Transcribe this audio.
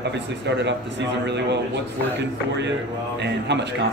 Obviously started off the season really well. What's working for you, and how much confidence?